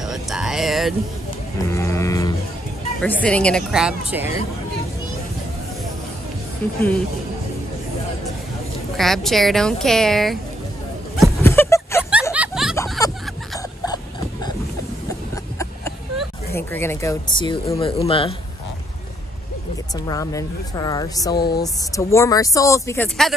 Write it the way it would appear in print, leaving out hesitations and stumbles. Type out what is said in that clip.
So tired. We're sitting in a crab chair. Crab chair don't care. I think we're gonna go to Umauma and get some ramen for our souls, to warm our souls, because Heather